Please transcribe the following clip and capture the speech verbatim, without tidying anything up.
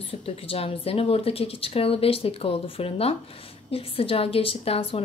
Süt dökeceğim üzerine. Bu arada keki çıkaralı beş dakika oldu fırından. İlk sıcağı geçtikten sonra